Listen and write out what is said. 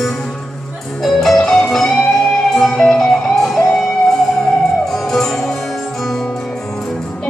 (no speech)